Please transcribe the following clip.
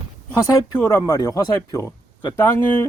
화살표란 말이에요. 화살표. 그러니까 땅을